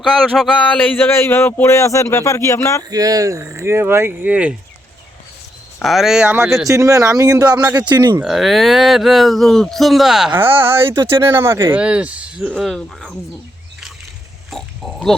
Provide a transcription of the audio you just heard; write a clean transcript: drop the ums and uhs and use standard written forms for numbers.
সকাল সকাল এই জায়গায় এইভাবে পড়ে আছেন, ব্যাপার কি আপনার? কে কে ভাই কে? আরে আমাকে চিনবেন, আমি কিন্তু আপনাকে চিনি। আরে এটা তো উত্তম দা। হ্যাঁ হ্যাঁ, এই তো চেনেন আমাকে। এই।